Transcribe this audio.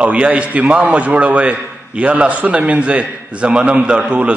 او یا اجتماع مه جوړوئ یا لاسونه مینځئ. زه منم دا ټوله.